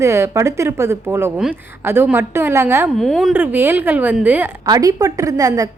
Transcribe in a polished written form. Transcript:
படுத்திருப்பது போலவும், அது மட்டும் இல்லைங்க, 3 வேல்கள் வந்து அடிபட்டிருந்த அந்த